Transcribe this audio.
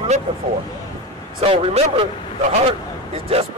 Looking for. So remember, the heart is desperate.